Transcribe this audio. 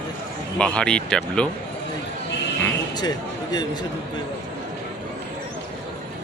বাহারি ট্যাবলো। ঢুকছে, ওই যে মিশে ঢুকবে এবার।